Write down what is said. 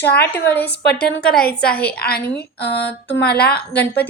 8 वेळेस पठण करायचं आहे आणि तुम्हाला गणपती.